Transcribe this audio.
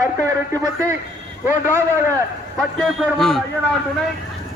வர்த்தக ரெட்டிப்பட்டி, மூன்றாவதாக பச்சை பெருமாள் ஐயனார் துணை.